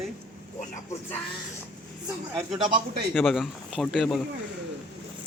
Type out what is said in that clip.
अरे, तो डबा कुठे? हे बघा, हॉटेल बघा.